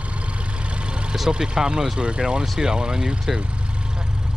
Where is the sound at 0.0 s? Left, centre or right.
Right.